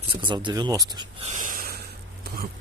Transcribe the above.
Ти сказав 90 ж.